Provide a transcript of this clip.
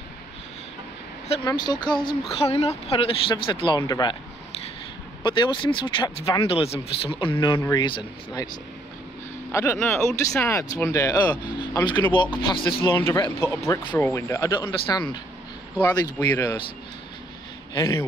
I think Mum still calls them coin-op. I don't think she's ever said launderette. But they always seem to attract vandalism for some unknown reason. Like, I don't know, who decides one day, oh, I'm just going to walk past this launderette and put a brick through a window? I don't understand. Who are these weirdos? Anyway.